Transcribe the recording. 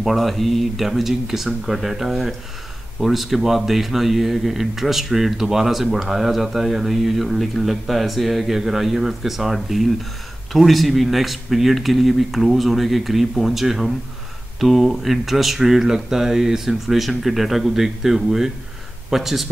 बड़ा ही डैमेजिंग किस्म का डाटा है। और इसके बाद देखना ये है कि इंटरेस्ट रेट दोबारा से बढ़ाया जाता है या नहीं, जो लेकिन लगता ऐसे है कि अगर आईएमएफ के साथ डील थोड़ी सी भी नेक्स्ट पीरियड के लिए भी क्लोज़ होने के करीब पहुंचे हम, तो इंटरेस्ट रेट लगता है इस इन्फ्लेशन के डाटा को देखते हुए 25।